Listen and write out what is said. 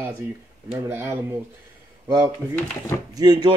Remember the Alamos. Well, if you enjoy.